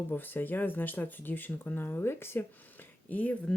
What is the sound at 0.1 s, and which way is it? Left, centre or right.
Speech, left.